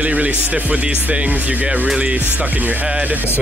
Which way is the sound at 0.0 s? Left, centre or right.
Right.